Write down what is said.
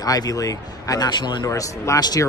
Ivy League at National Indoors. Last year.